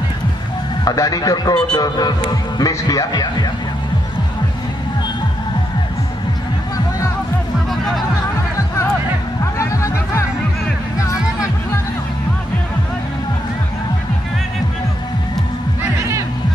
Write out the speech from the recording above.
Adani चोरको miss किया।